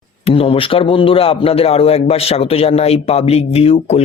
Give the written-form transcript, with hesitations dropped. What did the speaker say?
নমস্কার বন্ধুরা, আপনাদের আরও একবার স্বাগত জানাই পাবলিক ভিউ।